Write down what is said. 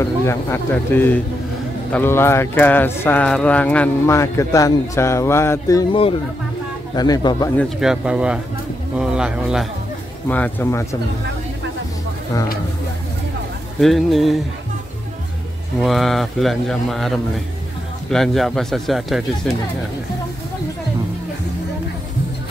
Yang ada di Telaga Sarangan, Magetan, Jawa Timur. Dan ini bapaknya juga bawa olah-olah macam-macam. Nah, ini wah, belanja marem nih. Belanja apa saja ada di sini.